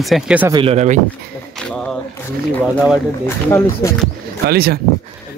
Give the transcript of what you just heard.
से कैसा फील हो रहा है भाई? वाघा बॉर्डर देख। आलीशान।